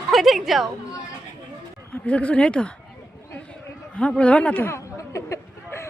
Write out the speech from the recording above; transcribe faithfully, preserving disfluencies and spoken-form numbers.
ওইদিক যাও। আর পিছনে কিছু নেই তো? হ্যাঁ, পড়ে যাবেন না তো?